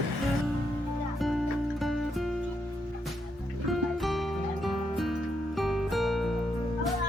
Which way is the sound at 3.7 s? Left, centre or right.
Centre.